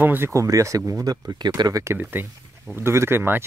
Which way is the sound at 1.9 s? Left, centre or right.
Right.